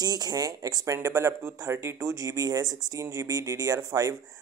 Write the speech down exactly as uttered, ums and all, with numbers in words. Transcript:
ठीक हैं, expandable up to thirty two G B है, sixteen G B D D R five.